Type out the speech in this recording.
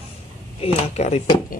Iya, agak ribet ya.